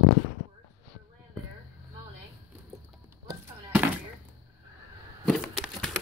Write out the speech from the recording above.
Works, and you're laying there moaning. Blood's coming out your ear.